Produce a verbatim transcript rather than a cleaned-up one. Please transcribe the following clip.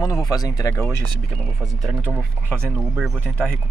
Eu não vou fazer entrega hoje, recebi que eu não vou fazer entrega, então eu vou ficar fazendo Uber, vou tentar recuperar.